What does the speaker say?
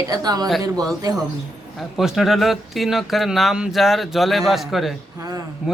এটা তো আমাদের বলতে হবে। প্রশ্নটা হলো, তিন অক্ষরের নাম যার জলে বাস করে, হ্যাঁ।